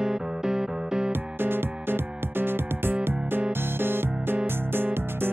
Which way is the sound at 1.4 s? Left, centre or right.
Right.